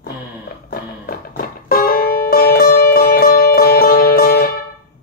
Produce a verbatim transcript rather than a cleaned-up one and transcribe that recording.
Mm, mm.